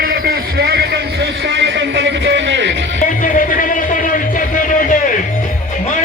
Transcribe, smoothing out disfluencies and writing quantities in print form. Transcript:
స్వాగతం సుస్వాగతం పలుకుతోంది. బతుకమ్మలతో ఇచ్చేసినటువంటి.